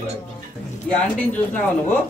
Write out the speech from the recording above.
ఈ ఆంటీని చూసినావా నువ్వు?